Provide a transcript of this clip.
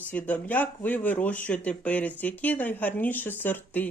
Досвідом, як ви вирощуєте перець, які найгарніші сорти.